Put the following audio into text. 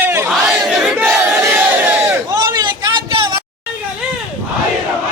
கோவிலை காக்க.